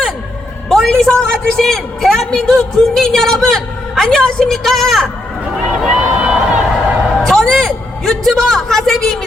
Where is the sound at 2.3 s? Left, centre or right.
Centre.